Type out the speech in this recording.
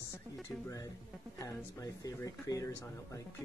YouTube Red has my favorite creators on it, like